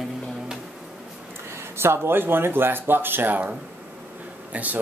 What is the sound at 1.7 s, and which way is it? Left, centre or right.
Speech, right.